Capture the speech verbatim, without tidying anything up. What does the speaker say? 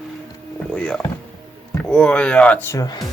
O ja. O ja cię.